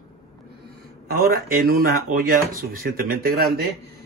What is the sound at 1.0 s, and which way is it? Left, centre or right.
Speech, right.